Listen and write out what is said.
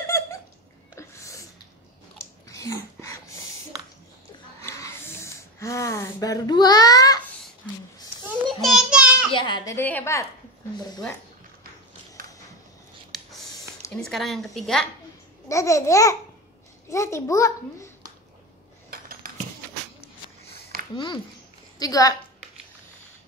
Ah, baru dua. Ini Dede. Ya, Dede hebat. Baru dua. Ini sekarang yang ketiga. Udah, Dede. Lihat Ibu. Tiga.